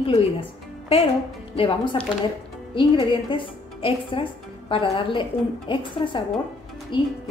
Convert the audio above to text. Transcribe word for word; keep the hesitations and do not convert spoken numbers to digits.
Incluidas, pero le vamos a poner ingredientes extras para darle un extra sabor y